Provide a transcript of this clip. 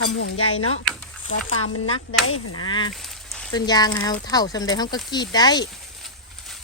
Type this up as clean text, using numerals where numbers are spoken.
ความห่วงใยเนาะว่าปาล์มมันนักได้หั่นนะ ต้นยางเฮาเท่าสำใดเฮาก็กรีดได้